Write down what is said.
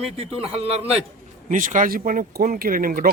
आम्ही तिथून हलणार नाहीत. निष्काळजीपणे कोण केलं नेमकं?